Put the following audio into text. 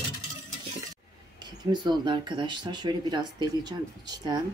Kekimiz oldu arkadaşlar. Şöyle biraz deleceğim içten.